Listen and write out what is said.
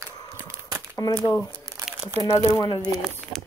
I'm gonna go with another one of these.